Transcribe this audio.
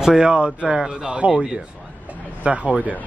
所以要再厚一点，再厚一点。